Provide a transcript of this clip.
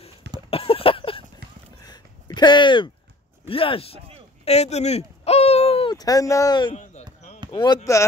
Cam. Yes. Anthony. Oh, 10-9. What the